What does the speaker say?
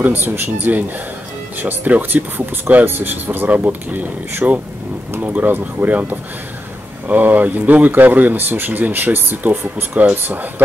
На сегодняшний день сейчас трех типов выпускаются, сейчас в разработке еще много разных вариантов. Яндовые ковры на сегодняшний день 6 цветов выпускаются.